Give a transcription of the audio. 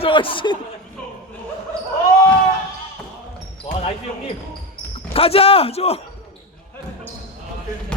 저거 씨. 와, 나이스 형님. 가자 저.